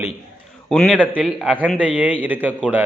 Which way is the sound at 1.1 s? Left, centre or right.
Centre.